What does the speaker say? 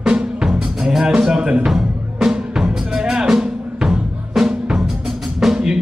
I had something. What did I have?